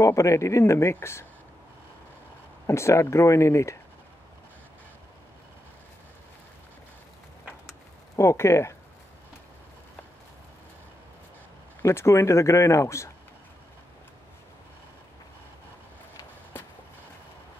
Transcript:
Incorporate it in the mix and start growing in it. Okay, let's go into the greenhouse.